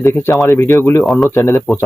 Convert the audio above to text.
দেখেছি আমার এই ভিডিওগুলি অন্য চ্যানেলে প্রচার।